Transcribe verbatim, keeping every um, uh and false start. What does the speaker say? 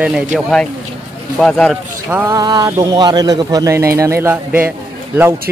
नै बेवहाय बाजार फिसा दङ आरो लोगोफोर, नै नायनानै ला बे लावथि।